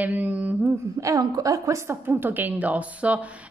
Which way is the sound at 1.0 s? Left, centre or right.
Right.